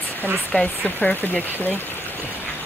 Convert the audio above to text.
And the sky is so perfect actually.